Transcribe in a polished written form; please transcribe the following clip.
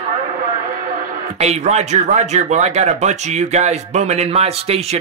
Hey, Roger, Roger. Well, I got a bunch of you guys booming in my station.